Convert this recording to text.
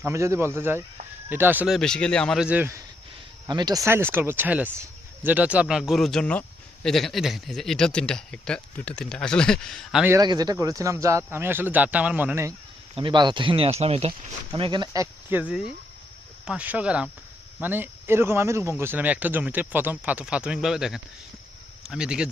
আমি যদি বলতে যাই, এটা আসলে বেসিক্যালি আমার যে আমি এটা সাইলেজ করবো, সাইলেজ যেটা হচ্ছে আপনার গরুর জন্য। এই দেখেন, এই দেখেন, এই যে এটা তিনটা, একটা দুইটা তিনটা। আসলে আমি এর আগে যেটা করেছিলাম জাত, আমি আসলে জাতটা আমার মনে নেই, আমি বাজার থেকে নিয়ে আসলাম এটা। আমি এখানে 1 কেজি 500 গ্রাম মানে এরকম আমি রোপণ করছিলাম একটা জমিতে প্রাথমিকভাবে। দেখেন আমি এদিকে।